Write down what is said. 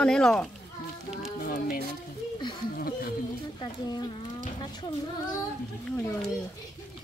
Này lò.